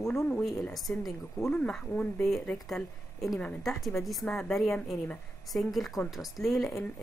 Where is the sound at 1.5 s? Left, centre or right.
Centre.